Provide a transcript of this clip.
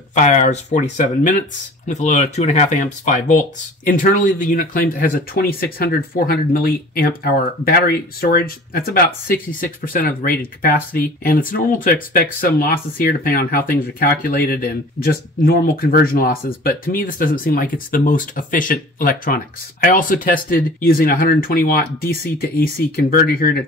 5 hours, 47 minutes, with a load of 2.5 amps, 5 volts. Internally, the unit claims it has a 2600 400 milliamp hour battery storage. That's about 66% of the rated capacity, and it's normal to expect some losses here depending on how things are calculated and just normal conversion losses, but to me this doesn't seem like it's the most efficient electronics. I also tested using a 120 watt DC to AC converter here to